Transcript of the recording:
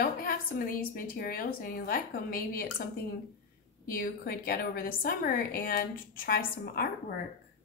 Don't have some of these materials and you like them, maybe it's something you could get over the summer and try some artwork.